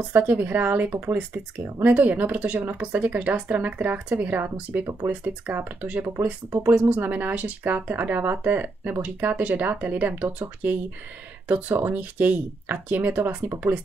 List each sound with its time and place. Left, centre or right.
0.1 s speech: right
5.9 s speech: right
11.4 s speech: right